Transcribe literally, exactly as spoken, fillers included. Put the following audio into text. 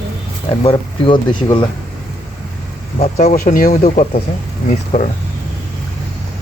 একবারে পিওর দেশি গোল্লা। বাচ্চা অবশ্য নিয়মিত করতেছে, মিস করে না।